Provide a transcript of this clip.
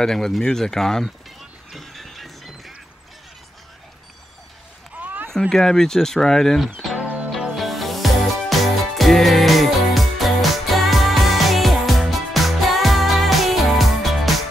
Riding with music on. And Gabby's just riding. Yay!